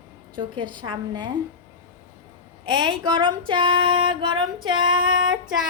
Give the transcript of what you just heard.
চোখের সামনে। এই গরম চা, গরম চা, চা।